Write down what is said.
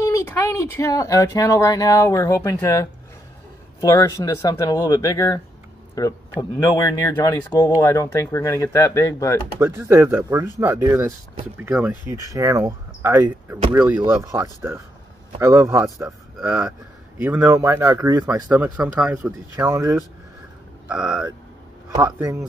Tiny, tiny channel right now. We're hoping to flourish into something a little bit bigger. Nowhere near Johnny Scovel. I don't think we're going to get that big, but just a heads up, we're just not doing this to become a huge channel. I really love hot stuff. I love hot stuff. Even though it might not agree with my stomach sometimes with these challenges, hot things.